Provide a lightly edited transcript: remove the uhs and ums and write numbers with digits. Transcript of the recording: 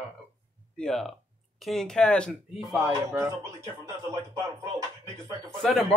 Yeah. King Cash, he fire, bro. Southern.